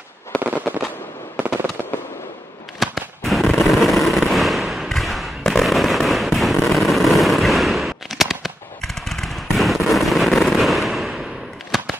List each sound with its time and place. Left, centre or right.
0.3 s fireworks: centre
2.8 s fireworks: centre
11.7 s a sound: centre